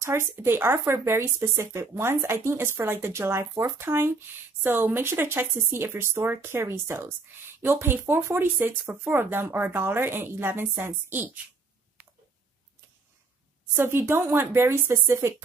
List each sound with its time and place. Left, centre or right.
0.4 s speech: right
13.7 s speech: right